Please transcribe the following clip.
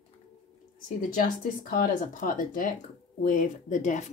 See the Justice card as a part of the deck with the Death